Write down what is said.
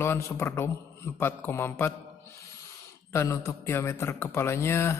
Superdome 4,4, dan untuk diameter kepalanya